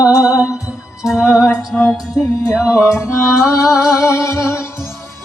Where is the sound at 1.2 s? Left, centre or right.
Left.